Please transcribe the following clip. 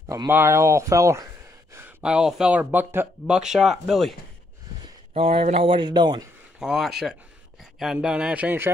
Oh, my old feller, Buckshot Billy. Don't even know what he's doing. All that shit. Hadn't done that shit.